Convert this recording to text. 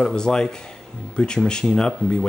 What it was like, you'd boot your machine up and be